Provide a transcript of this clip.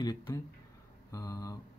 Скелеттің.